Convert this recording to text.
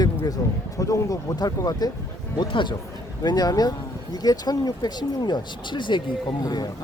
제국에서 저 정도 못할 것 같아? 못하죠. 왜냐하면 이게 1616년 17세기 건물이에요.